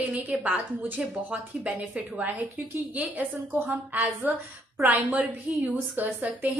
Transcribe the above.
लेने के बाद मुझे बहुत ही बेनिफिट हुआ है, क्योंकि ये एसेंस को हम as a primer भी यूज कर सकते हैं।